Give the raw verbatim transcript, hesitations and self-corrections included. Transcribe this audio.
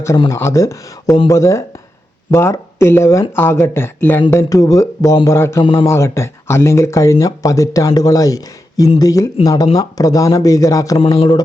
ആക്രമണം, അത് ഒമ്പത് ബാർ ഇലവൻ ആകട്ടെ, ലണ്ടൻ ട്യൂബ് ബോംബാക്രമണമാകട്ടെ, അല്ലെങ്കിൽ കഴിഞ്ഞ പതിറ്റാണ്ടുകളായി ഇന്ത്യയിൽ നടന്ന പ്രധാന ഭീകരാക്രമണങ്ങളുടെ.